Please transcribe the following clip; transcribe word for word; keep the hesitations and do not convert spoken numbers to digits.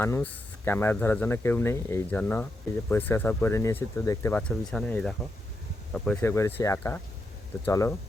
মানুষ ক্যামেরা ধরার জন্য কেউ নেই, এই জন্য এই যে পরিষ্কার সব করে নিয়েছি। তো দেখতে পাচ্ছ পিছনে, এই দেখো সব পরিষ্কার করেছি একা। তো চলো।